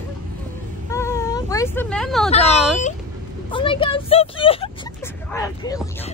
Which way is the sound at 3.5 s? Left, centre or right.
Centre.